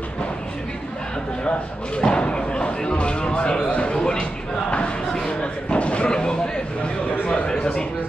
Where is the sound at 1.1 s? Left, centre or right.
Left.